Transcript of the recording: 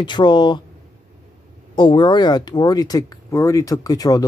Control. Oh, we already took control of the